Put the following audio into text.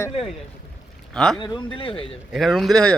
হ্যাঁ, রুম দিলেই হয়ে যাবে। এখানে রুম দিলে হয়ে যাবে।